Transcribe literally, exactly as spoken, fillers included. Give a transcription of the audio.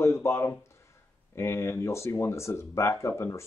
To the bottom, and you'll see one that says backup and restore.